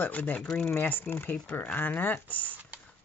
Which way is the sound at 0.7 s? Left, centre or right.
Left.